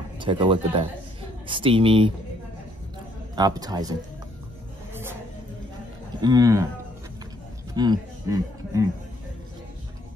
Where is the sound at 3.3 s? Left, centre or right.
Centre.